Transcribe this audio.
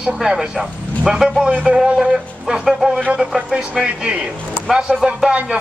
Шухевича. Завжди були ідеологи, завжди були люди практичної дії. Наше завдання.